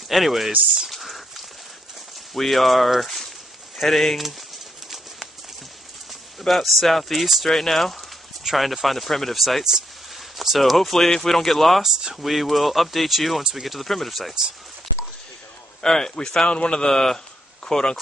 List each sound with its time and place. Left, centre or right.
0.1 s speech: centre
0.8 s a sound: centre
2.3 s speech: centre
6.4 s speech: centre
13.4 s speech: centre
13.7 s speech: centre
15.8 s a man's voice: centre
16.4 s a man's voice: left